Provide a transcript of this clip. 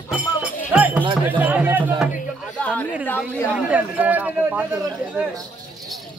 தண்ணி எடுக்க டெய்லி மின் டேங்க் போகண்டா, அப்போ பார்த்துருவேன்.